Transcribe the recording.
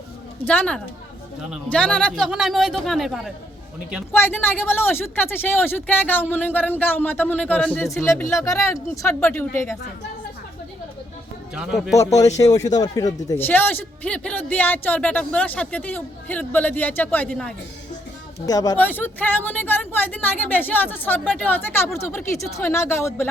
জানারা। জানারা তখন আমি ওই দোকানে পারে। উনি কেন? কয়েকদিন আগে বলে ওষুধ খাচ্ছে, সেই ওষুধ খায় গাও মনে করেন, গাও মাথা মনে করেন যে ছিলে বিল্লা করে ছটবটি উঠে গেছে। পরে সেই ওষুধ আবার ফেরত দিতে গেছে। সে ওষুধ ফেরত দিয়ে আসছে, ওর বেটা বলে 7 কেজি ফেরত বলে দিয়ে আসছে কয়েকদিন আগে। আবার ওষুধ খায় মনে করেন কয়েকদিন আগে বেশি আছে, ছটবটি হচ্ছে, কাপড় চোপড় কিছু থই না গাঁত বলে।